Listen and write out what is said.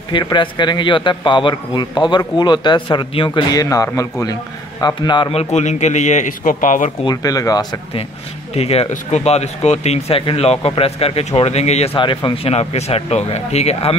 फिर प्रेस करेंगे, ये होता है power cool. Power cool होता है सर्दियों के लिए नॉर्मल कूलिंग। आप नॉर्मल कूलिंग के लिए इसको पावर कूल पे लगा सकते हैं, ठीक है। उसको बाद इसको 3 सेकंड लॉक को प्रेस करके छोड़ देंगे, ये सारे फंक्शन आपके सेट हो गए, ठीक है। हम।